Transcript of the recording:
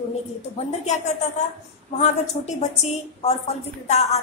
तोड़ने के लिए। तो बंदर क्या करता था, वहाँ अगर छोटे बच्चे और फल विक्रेता।